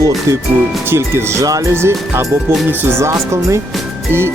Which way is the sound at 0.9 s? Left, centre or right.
Right.